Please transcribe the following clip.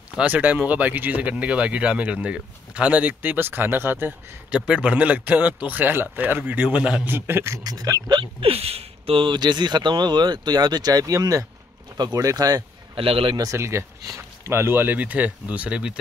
कहाँ से टाइम होगा बाकी चीज़ें करने के, बाकी ड्रामे करने के। खाना देखते ही बस खाना खाते हैं, जब पेट भरने लगता है ना तो ख्याल आता है यार वीडियो बना ले। तो जैसे ही ख़त्म हुआ तो यहाँ पे चाय पी हमने, पकौड़े खाए अलग अलग नस्ल के, आलू वाले भी थे, दूसरे भी थे।